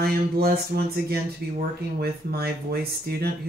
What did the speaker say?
I am blessed once again to be working with my voice student.